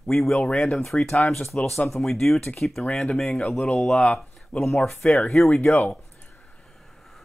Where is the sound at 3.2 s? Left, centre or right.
Centre.